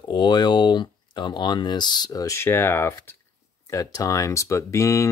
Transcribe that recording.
Oil on this shaft at times, but being